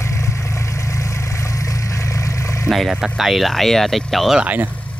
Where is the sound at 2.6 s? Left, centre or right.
Centre.